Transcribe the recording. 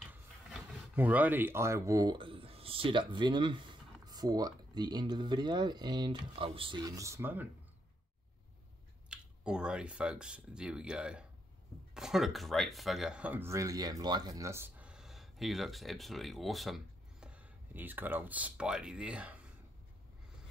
Alrighty, I will set up Venom for the end of the video, and I will see you in just a moment. Alrighty folks, there we go. What a great figure. I really am liking this. He looks absolutely awesome. And he's got old Spidey there.